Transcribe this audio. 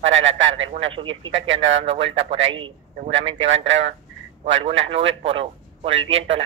Para la tarde, alguna lluviecita que anda dando vuelta por ahí. Seguramente va a entrar algunas nubes por el viento.